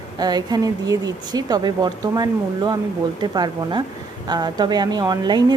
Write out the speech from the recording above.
এখানে দিয়ে দিচ্ছি, তবে বর্তমান মূল্য আমি বলতে পারবো না, তবে আমি অনলাইনে।